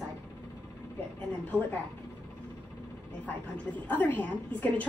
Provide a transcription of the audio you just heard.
Side. Good. And then pull it back. If I punch with the other hand, he's going to try.